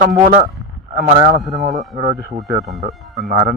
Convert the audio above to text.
ഇഷ്ടംപോലെ മലയാള സിനിമകൾ ഇവിടെ വെച്ച് ഷൂട്ട് ചെയ്തിട്ടുണ്ട്. നരൻ.